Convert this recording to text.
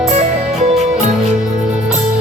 (no speech)